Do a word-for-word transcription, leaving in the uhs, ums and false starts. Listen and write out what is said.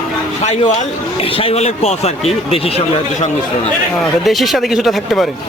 শাহিওয়াল, শাহিওয়ালের কস আর কি, দেশির সঙ্গে হয়তো সংমিশ্রণ আছে। আচ্ছা, দেশির সাথে কিছুটা থাকতে পারে।